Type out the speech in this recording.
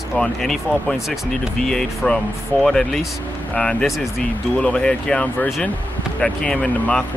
On any 4.6 liter V8 from Ford at least, and this is the dual overhead cam version that came in the Mach